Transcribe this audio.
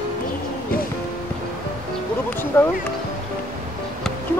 무릎을 친 다음.